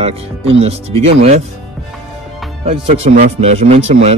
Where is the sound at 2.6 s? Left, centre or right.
Right.